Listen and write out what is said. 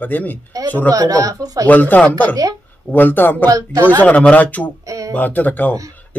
Deemi sun rakkoo qabu. Waltaan bar yoo isa kana maraachuu baattee takkaa hoo.